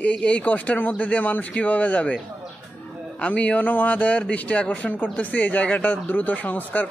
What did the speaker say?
এই কষ্টের মধ্যে দিয়ে মানুষ কিভাবে যাবে? আমি ইউএনও মহোদয়ের দৃষ্টি আকর্ষণ করতেছি, এই জায়গাটা দ্রুত সংস্কার।